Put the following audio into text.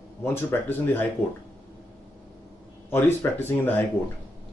Wants to practice in the High Court or is practicing in the High Court.